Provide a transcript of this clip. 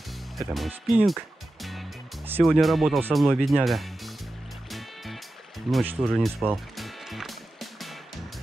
Это мой спиннинг. Сегодня работал со мной бедняга. Ночь тоже не спал.